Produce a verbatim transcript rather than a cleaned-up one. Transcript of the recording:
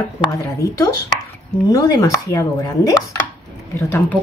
Cuadraditos, no demasiado grandes, pero tampoco.